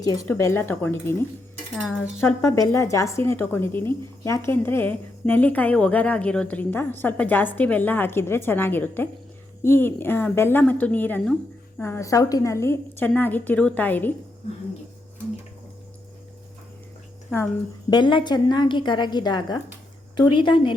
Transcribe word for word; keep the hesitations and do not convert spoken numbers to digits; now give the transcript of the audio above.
ಜಿಯಷ್ಟು ಬೆಲ್ಲ ತೊಗೊಂಡಿದ್ದೀನಿ. ಸ್ವಲ್ಪ ಬೆಲ್ಲ ಜಾಸ್ತಿನೇ ತೊಗೊಂಡಿದ್ದೀನಿ, ಯಾಕೆಂದರೆ ನೆಲ್ಲಿಕಾಯಿ ಒಗರಾಗಿರೋದ್ರಿಂದ ಸ್ವಲ್ಪ ಜಾಸ್ತಿ ಬೆಲ್ಲ ಹಾಕಿದರೆ ಚೆನ್ನಾಗಿರುತ್ತೆ. ಈ ಬೆಲ್ಲ ಮತ್ತು ನೀರನ್ನು ಸೌಟಿನಲ್ಲಿ ಚೆನ್ನಾಗಿ ತಿರುವುತ್ತಾ ಇರಿ. ಬೆಲ್ಲ ಚೆನ್ನಾಗಿ ಕರಗಿದಾಗ ತುರಿದ ನೆಲ್ಲಿ.